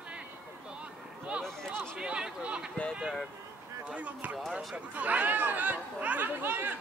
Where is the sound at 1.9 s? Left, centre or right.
Centre.